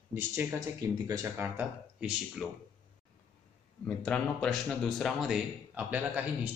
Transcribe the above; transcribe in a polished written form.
निश्चयकाच्या किमती कशा काढतात हे शिकलो. मित्रांनो, प्रश्न दुसरामध्ये आपल्याला काही.